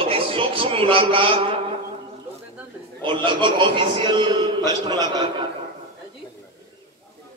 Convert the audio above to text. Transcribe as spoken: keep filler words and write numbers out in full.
ही सूक्ष्म मुलाकात और लगभग ऑफिशियल फर्स्ट मुलाकात।